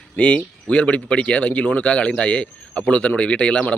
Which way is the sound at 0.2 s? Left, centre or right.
Left.